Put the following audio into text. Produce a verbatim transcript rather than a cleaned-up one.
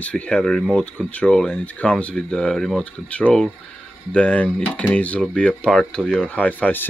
We have a remote control and it comes with the remote control, then it can easily be a part of your hi-fi.